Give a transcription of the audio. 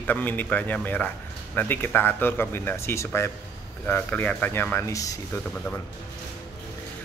Hitam, ini bahannya merah. Nanti kita atur kombinasi supaya kelihatannya manis itu teman-teman.